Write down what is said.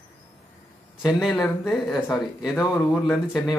சென்னையிலேருந்து, சாரி, ஏதோ ஒரு ஊர்லேருந்து சென்னை.